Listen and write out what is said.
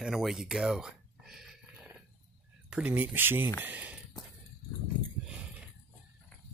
And away you go. Pretty neat machine.